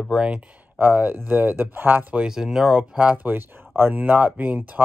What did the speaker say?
Brain, the pathways, the neural pathways are not being taught.